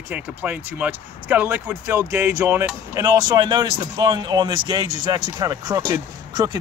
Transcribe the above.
Can't complain too much. It's got a liquid filled gauge on it, and also I noticed the bung on this gauge is actually kind of crooked.